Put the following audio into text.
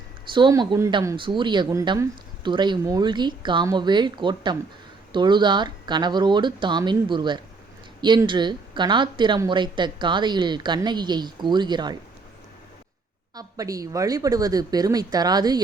சோமகுண்டம் சூரிய குண்டம் துறை மூழ்கிக் காமவேள் கோட்டம் தொழுதார் கணவரோடு தாமின்புறுவர் என்று கனாத்திறம் உரைத்த காதையில் கண்ணகியைக் கூறுகிறாள். அப்படி வழிபடுவது பெருமை தராது.